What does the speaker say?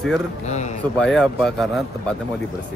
Supaya apa? Karena tempatnya mau dibersihkan.